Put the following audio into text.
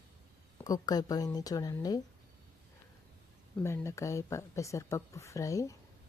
Cook అయిపోయింది చూడండి, బెండకాయ పెసరపప్పు ఫ్రై.